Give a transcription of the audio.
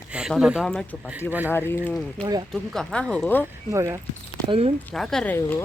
दादा दादा, मैं चपाती बना रही हूँ. बघा. तुम कहाँ हो? बघा अजून. क्या कर रहे हो?